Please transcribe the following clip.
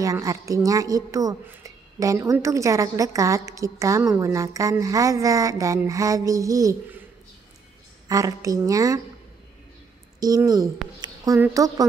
Yang artinya itu. Dan untuk jarak dekat kita menggunakan hadza dan hadhihi, artinya ini. Untuk